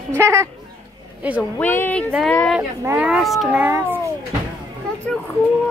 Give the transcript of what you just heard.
There's a wig, that, mask. That's so cool.